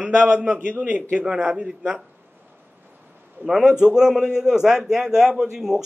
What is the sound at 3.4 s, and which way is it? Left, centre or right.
A man's voice, centre.